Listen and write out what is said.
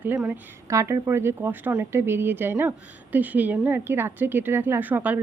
মানে কাটার পরে যে কষটা অনেকটা বেরিয়ে যায় না, তো সেই জন্য আর কি রাত্রে কেটে রাখলে আর সকালবেলা।